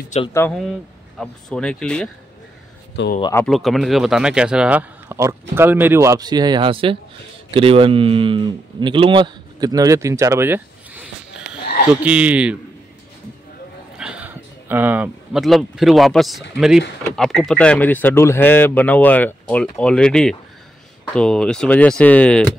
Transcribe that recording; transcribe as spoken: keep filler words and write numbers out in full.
चलता हूँ अब सोने के लिए। तो आप लोग कमेंट करके बताना कैसा रहा। और कल मेरी वापसी है यहाँ से, करीबन निकलूँगा कितने बजे, तीन चार बजे, क्योंकि आ, मतलब फिर वापस मेरी, आपको पता है मेरी शेड्यूल है बना हुआ ऑलरेडी, तो इस वजह से।